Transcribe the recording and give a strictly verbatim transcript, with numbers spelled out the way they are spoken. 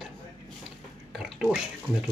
Картошечку у меня тут.